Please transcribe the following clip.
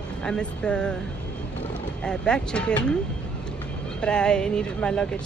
I missed the bag check-in, but I needed my luggage.